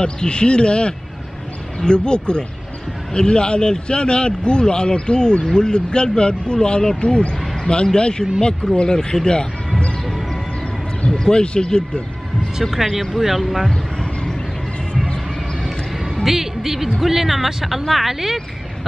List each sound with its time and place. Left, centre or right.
0.0 s a man's voice: left
11.1 s speech: left
12.8 s speech: centre
16.3 s music: centre
17.0 s speech: centre